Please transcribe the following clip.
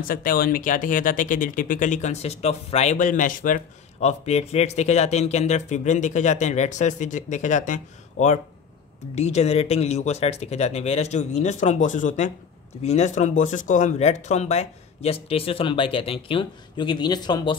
सकता है और उनमें क्या देखा जाता है कि they typically consist of friable meshwork of platelets देखे जाते हैं, इनके अंदर फिब्रिन देखे जाते हैं, रेड सेल्स देखे जाते हैं और डीजनरेटिंग ल्यूकोसाइट्स देखे जाते हैं। वेरस जो वीनस थ्रोम्बोसिस होते हैं, वीनस थ्रोम्बोसिस को हम रेड थ्रोम्बाई या स्टेसिस थ्रोम्बाई कहते हैं। क्यों? क्योंकि वीनस थ्रोम्बोसिस